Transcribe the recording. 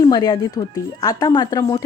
मर्यादित होती. आता मात्र मोठ्या.